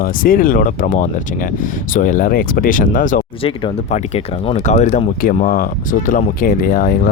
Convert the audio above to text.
சீரியலோட promo வந்துருச்சுங்க. So எல்லோரும் expectation தான். ஸோ விஜய் கிட்ட வந்து பாட்டி கேட்குறாங்க, உனக்கு காவேரி தான் முக்கியமாக, சொத்துலாம் முக்கியம் இல்லையா, எங்களால்.